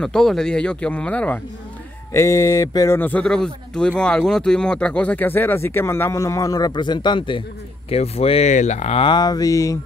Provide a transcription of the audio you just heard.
Todos le dije yo que íbamos a mandar, va. Pero nosotros tuvimos, algunos tuvimos otras cosas que hacer, así que mandamos nomás a unos representantes, que fue la Avi.